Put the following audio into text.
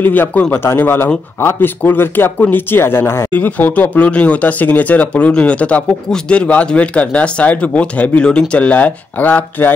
भी आपको मैं बताने वाला हूँ। आप स्क्रॉल करके आपको नीचे आ जाना है। फिर भी फोटो अपलोड नहीं होता, सिग्नेचर अपलोड नहीं होता, तो आपको कुछ देर बाद वेट करना है। साइड पे बहुत हैवी लोडिंग चल रहा है, अगर आप ट्राई।